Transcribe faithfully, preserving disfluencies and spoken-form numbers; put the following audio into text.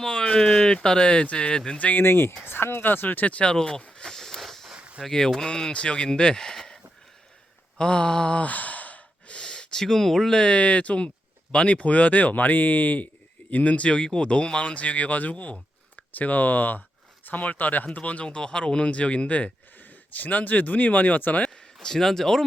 삼월 달에 이제 눈쟁이냉이 산갓을 채취하러 여기에 오는 지역인데, 아, 지금 원래 좀 많이 보여야 돼요. 많이 있는 지역이고 너무 많은 지역이어가지고 제가 삼월 달에 한두 번 정도 하러 오는 지역인데, 지난주에 눈이 많이 왔잖아요. 지난주에 얼음.